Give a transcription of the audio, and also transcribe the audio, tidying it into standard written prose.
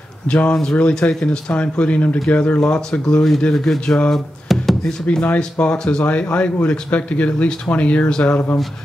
John's really taking his time putting them together. Lots of glue. He did a good job. These will be nice boxes. I would expect to get at least 20 years out of them.